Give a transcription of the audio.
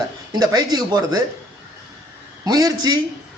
இந்த பயிற்சிக்கு போகிறது முயற்சி.